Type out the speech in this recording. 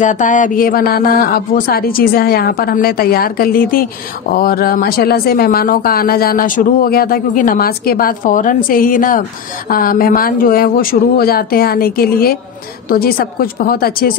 जाता है। अब ये बनाना, अब वो सारी चीज़ें यहाँ पर हमने तैयार कर ली थी और माशाल्लाह से मेहमानों का आना जाना शुरू हो गया था, क्योंकि नमाज के बाद फ़ौरन से ही ना मेहमान जो है वो शुरू हो जाते हैं आने के लिए। तो जी सब कुछ बहुत अच्छे से।